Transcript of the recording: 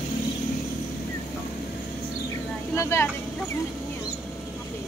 Sila ba?